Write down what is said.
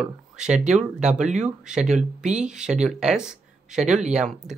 Schedule W, schedule P, schedule S, schedule M.